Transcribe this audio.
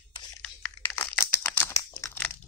(no speech)